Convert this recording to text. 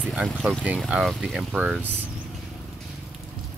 The uncloaking of the emperors.